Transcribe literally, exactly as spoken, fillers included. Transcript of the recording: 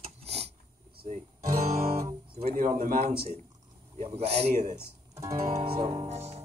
You see, so when you're on the mountain, you haven't got any of this. So.